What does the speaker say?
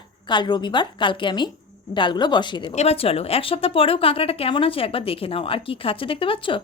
কাল রবিবার, কালকে আমি ডালগুলো বসিয়ে দেবো। এবার চলো এক সপ্তাহ পরেও কাঁকড়াটা কেমন আছে একবার দেখে নাও। আর কি খাচ্ছে দেখতে পাচ্ছ?